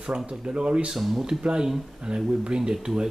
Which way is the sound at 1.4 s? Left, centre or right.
Right.